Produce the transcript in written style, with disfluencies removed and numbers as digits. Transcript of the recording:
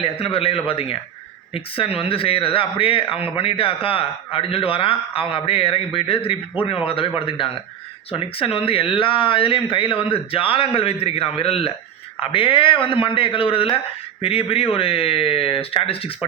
எத்தனை பேர் லைவில் பார்த்தீங்க? நிக்சன் வந்து செய்கிறத அப்படியே அவங்க பண்ணிவிட்டு அக்கா அப்படின்னு சொல்லிட்டு வரான். அவங்க அப்படியே இறங்கி போயிட்டு திருப்பி பூர்ணிமா பக்கத்தில் போய் படுத்துக்கிட்டாங்க. ஸோ நிக்சன் வந்து எல்லா இதுலேயும் கையில் வந்து ஜாலங்கள் வைத்திருக்கிறான் விரலில். அப்படியே வந்து மண்டையை கழுவுறதுல பெரிய பெரிய ஒரு ஸ்டாட்டிஸ்டிக்ஸ்.